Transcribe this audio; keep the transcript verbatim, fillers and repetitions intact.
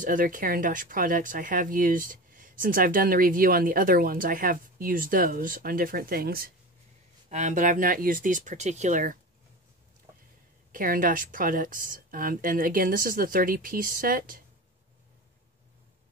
Other Caran d'Ache products I have used since I've done the review on the other ones. I have used those on different things, um, but I've not used these particular Caran d'Ache products. Um, and again, this is the thirty piece set.